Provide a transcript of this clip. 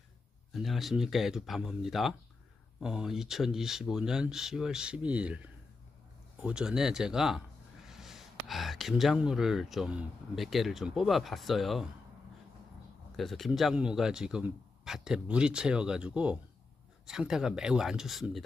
안녕하십니까, 에듀파머입니다. 2025년 10월 12일 오전에 제가 김장무를 좀 몇 개를 좀 뽑아 봤어요. 그래서 김장무가 지금 밭에 물이 채여 가지고 상태가 매우 안 좋습니다.